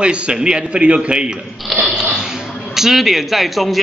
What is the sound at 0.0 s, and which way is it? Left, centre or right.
A man's voice, right.